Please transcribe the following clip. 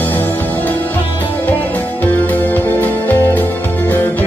(no speech)